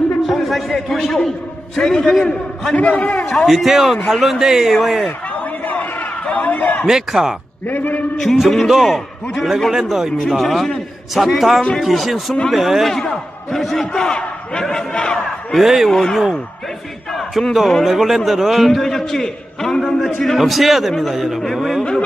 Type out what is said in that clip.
성사시대 도시로 세계적인 관광 자원 이태원 할로윈데이의 메카 중도 레고랜드입니다. 사탄 귀신 숭배 외원용 중도 레고랜드를 없애야 됩니다, 여러분.